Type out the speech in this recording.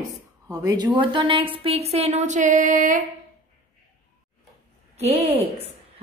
હવે જુઓ તો નેક્સ્ટ પીક શેનું છે? કેક્સ.